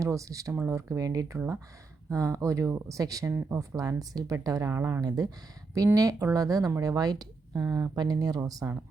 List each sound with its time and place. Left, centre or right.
0.0 s speech: right
3.3 s speech: right
3.8 s speech: right
4.7 s speech: right
4.9 s speech: right